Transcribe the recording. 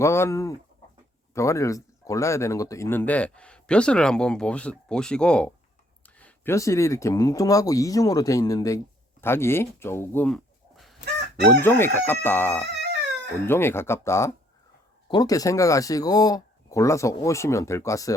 건강한 병아리를 골라야 되는 것도 있는데 벼슬을 한번 보시고 벼슬이 이렇게 뭉뚱하고 이중으로 되어 있는데 닭이 조금 원종에 가깝다. 원종에 가깝다. 그렇게 생각하시고 골라서 오시면 될 것 같아요.